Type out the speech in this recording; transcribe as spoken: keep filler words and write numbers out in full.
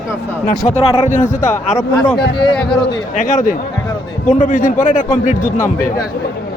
না, সতেরো আঠারো দিন হয়েছে তো, আরো পনেরো এগারো দিন। এগারো দিন, পনেরো বিশ দিন পরে এটা কমপ্লিট দুধ নামবে।